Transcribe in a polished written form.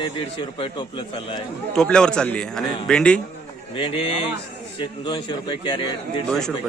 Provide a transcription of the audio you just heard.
150 रुपये टोपलं चाललं आहे. टोपल्यावर चालली आहे. आणि भेंडी? भेंडी 200 रुपये कॅरेट, 150. 200 रुपये.